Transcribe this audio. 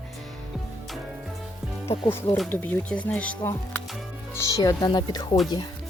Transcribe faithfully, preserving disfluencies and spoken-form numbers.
Таку Флориду Б'юті знайшла. Ще одна на підході.